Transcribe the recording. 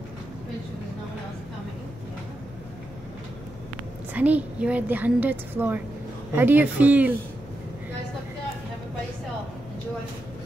Make sure there's no one else coming. Sunny, you're at the 100th floor. How do you feel? You guys lucked out. You have it by yourself. Enjoy.